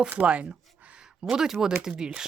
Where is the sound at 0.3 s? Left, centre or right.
Right.